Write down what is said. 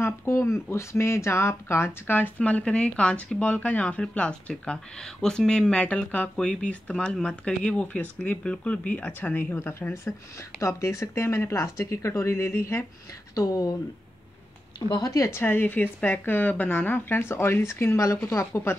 आपको उसमें जहाँ आप कांच का इस्तेमाल करें, कांच की बॉल का या फिर प्लास्टिक का, उसमें मेटल का कोई भी इस्तेमाल मत करिए, वो फेस के लिए बिल्कुल भी अच्छा नहीं होता फ्रेंड्स। तो आप देख सकते हैं मैंने प्लास्टिक की कटोरी ले ली है। तो बहुत ही अच्छा है ये फेस पैक बनाना friends. Oily skin वालों को तो आपको पता।